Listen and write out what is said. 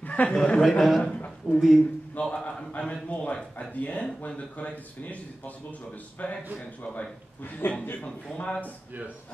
But right now, we... No, I meant more like at the end, when the codec is finished, is it possible to have a spec and to have like put it on different formats? Yes.